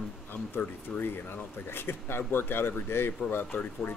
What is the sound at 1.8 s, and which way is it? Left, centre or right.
Speech, left.